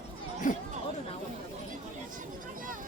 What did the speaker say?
얼어 나오네요.